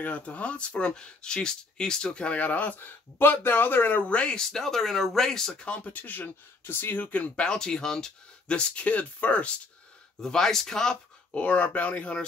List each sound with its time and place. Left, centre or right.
0.0 s speech: left
4.0 s speech: left
4.5 s speech: centre
5.6 s speech: left
7.4 s speech: centre
10.2 s speech: centre
11.3 s speech: left